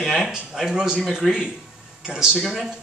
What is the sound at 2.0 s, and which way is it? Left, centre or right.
Speech, centre.